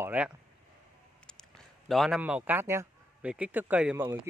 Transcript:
Đấy ạ. Đó, năm màu cát nhá. Về kích thước cây thì mọi người.